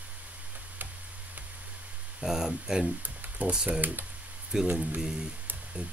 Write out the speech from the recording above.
And also fill in the